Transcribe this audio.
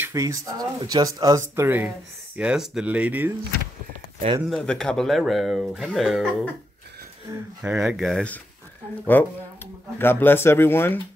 Feast, just us three. Yes, the ladies and the caballero. Hello. All right, guys. Well, God bless everyone.